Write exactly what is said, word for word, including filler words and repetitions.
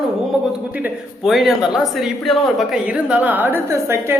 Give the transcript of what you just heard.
ஊமை குத்து குத்திட்டு போயினே இருந்தாலும் சரி. இப்படியெல்லாம் ஒரு பக்கம் இருந்தாலும் அடுத்த செகண்ட்.